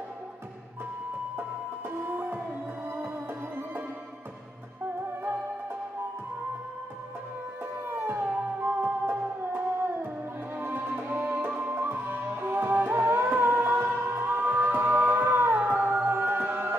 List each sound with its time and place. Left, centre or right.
1.9 s music: right
7.9 s music: right
10.6 s music: right